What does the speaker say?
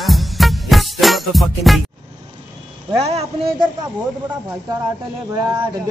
It's the motherfucking D. भैया, अपने इधर का बहुत बड़ा 5 स्टार होटल है भैया।